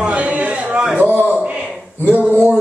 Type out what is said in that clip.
God never wanted.